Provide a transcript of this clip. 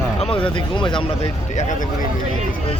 আমাকে যাতে কমেছে, আমরা তো 1000 করে।